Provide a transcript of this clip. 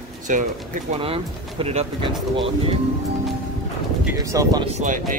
So pick one arm, put it up against the wall here. Get yourself on a slight